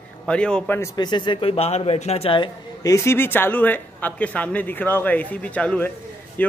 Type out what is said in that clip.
और ये open spaces है, कोई बाहर बैठना चाहे। एसी भी चालू है, आपके सामने दिख रहा होगा, एसी भी चालू है। ये।